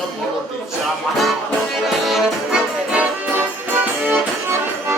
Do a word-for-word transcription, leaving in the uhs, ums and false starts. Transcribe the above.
Молодичама.